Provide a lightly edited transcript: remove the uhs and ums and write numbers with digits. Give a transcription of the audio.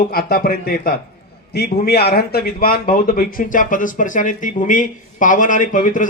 आतापर्यंत येतात. ती भूमी अरहंत विद्वान बौद्ध भिक्षूंच्या पदस्पर्शाने ती भूमी पावन आणि पवित्र.